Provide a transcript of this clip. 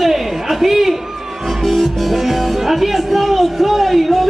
Aquí estamos hoy.